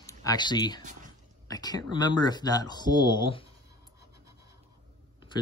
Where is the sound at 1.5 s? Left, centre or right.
Centre.